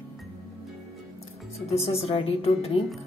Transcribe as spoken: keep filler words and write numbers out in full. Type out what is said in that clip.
So this is ready to drink.